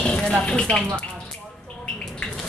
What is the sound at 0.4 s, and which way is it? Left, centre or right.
Speech, centre.